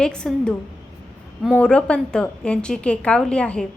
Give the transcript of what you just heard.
विवेकसिंधू मोरोपंत यांची केकावली आहे.